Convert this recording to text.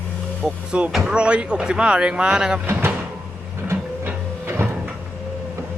6 สูบ165แรงม้านะครับ